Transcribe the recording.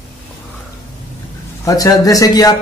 अच्छा, जैसे कि आप।